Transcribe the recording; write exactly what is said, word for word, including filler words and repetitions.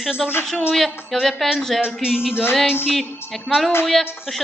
Się dobrze czuję, biorę pędzelki i do ręki. Jak maluję, to się